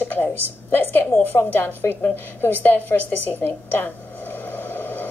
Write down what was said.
To close. Let's get more from Dan Freedman, who's there for us this evening. Dan.